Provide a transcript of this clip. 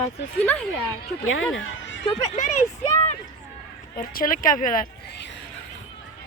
Günah ya. Köpekler, Yani. Köpeklere isyan. Irkçılık yapıyorlar.